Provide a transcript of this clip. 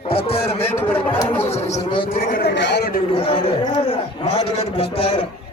10,000 மேட்டுப்படி பரமேஸ்வரன் சார்பாக திருக்கடை ஆரோட்டி மாடு மாட்டுக்காட்டு 10,000.